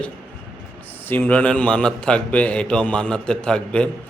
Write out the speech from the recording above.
সিমরানের মান্নাত থাকবে, এটাও মান্নাতের থাকবে।